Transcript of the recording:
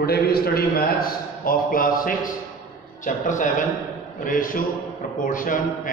Today we study maths of class 6, chapter 7, ratio, proportion.